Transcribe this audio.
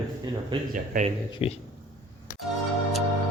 એના ભજીયા ખાઈ નાખવી.